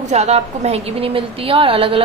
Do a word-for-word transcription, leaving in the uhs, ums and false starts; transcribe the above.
ज़्यादा आपको महंगी भी नहीं मिलती है और अलग अलग।